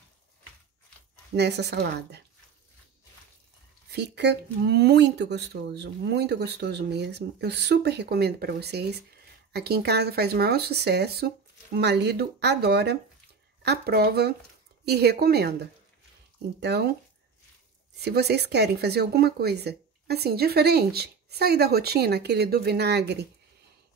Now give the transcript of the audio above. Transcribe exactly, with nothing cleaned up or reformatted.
nessa salada. Fica muito gostoso, muito gostoso mesmo. Eu super recomendo pra vocês. Aqui em casa faz o maior sucesso, o marido adora, aprova e recomenda. Então, se vocês querem fazer alguma coisa assim, diferente, sair da rotina, aquele do vinagre.